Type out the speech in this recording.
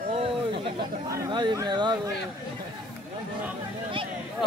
Nadie me ha dado.